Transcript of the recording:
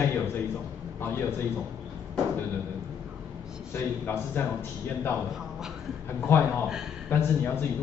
也有这一种，啊，也有这一种，对对对，所以老师这样体验到了，很快哦，但是你要自己。